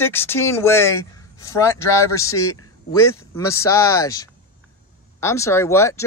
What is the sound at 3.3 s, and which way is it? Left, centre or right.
Speech, centre.